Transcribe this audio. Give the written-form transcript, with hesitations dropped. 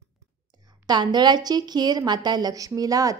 तांदळाची खीर माता लक्ष्मीला.